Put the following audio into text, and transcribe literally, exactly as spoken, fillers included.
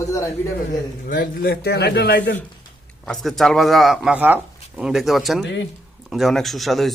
আজকে চাল ভাজা মাখা উম, দেখতে পাচ্ছেন যে অনেক সুস্বাদু হয়েছে।